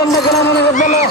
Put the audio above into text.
గ్రామం.